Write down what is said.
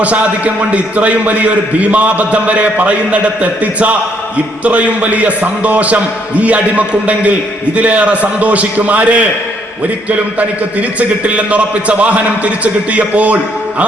സന്തോഷാധിക്യം കൊണ്ട് ഇത്രയും വലിയൊരു ഭീമാബദ്ധം വരെ പറയുന്നിടത്ത് എത്തിച്ച ഇത്രയും വലിയ സന്തോഷം ഈ അടിമക്കുണ്ടെങ്കിൽ ഇതിലേറെ സന്തോഷിക്കും ആര്? ഒരിക്കലും തനിക്ക് തിരിച്ചു കിട്ടില്ലെന്നുറപ്പിച്ച വാഹനം തിരിച്ചു കിട്ടിയപ്പോൾ ആ